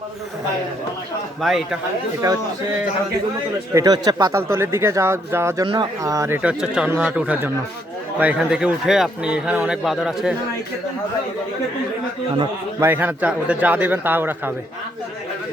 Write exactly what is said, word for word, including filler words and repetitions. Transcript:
ভাই এটা এটা হচ্ছে এটা হচ্ছে পাতালতলের দিকে যাওয়া যাওয়ার জন্য, আর এটা হচ্ছে চন্দ্রনাথ ওঠার জন্য। বা এখান থেকে উঠে আপনি, এখানে অনেক বাদর আছে বা এখানে ওদের যা দেবেন তা ওরা খাবে।